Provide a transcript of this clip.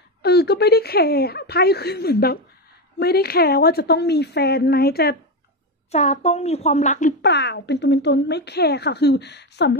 เออ ก็ไม่ได้แคร์ไพ่ขึ้นเหมือนแบบ ไม่ได้แคร์ว่าจะต้องมีแฟนไหมจะต้องมีความรักหรือเปล่า เป็นตัวเป็นตนไม่แคร์ค่ะ คือสำหรับ